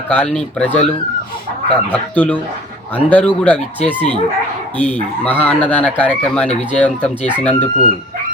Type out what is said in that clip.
Colony ప్రజలు, భక్తులు అందరూ కూడా విచ్చేసి ఈ మహా అన్నదాన కార్యక్రమాన్ని విజయవంతం చేసినందుకు.